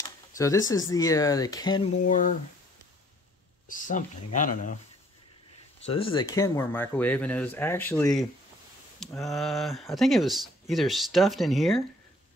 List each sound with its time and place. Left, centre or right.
0.0 s speech: centre
1.9 s speech: left
3.6 s speech: left
5.9 s speech: left; by 11.8 s centre